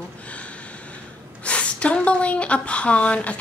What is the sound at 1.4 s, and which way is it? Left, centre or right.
A woman's voice, left.